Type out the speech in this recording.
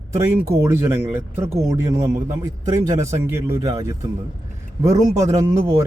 ഇത്രയും കോടി ജനങ്ങൾ, എത്ര കോടിയാണ് നമുക്ക് ഇത്രയും ജനസംഖ്യയുള്ള ഒരു രാജ്യത്തുനിന്ന് വെറും 11 പോരാ.